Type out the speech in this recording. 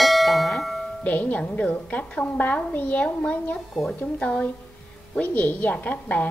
Tất cả để nhận được các thông báo video mới nhất của chúng tôi. Quý vị và các bạn.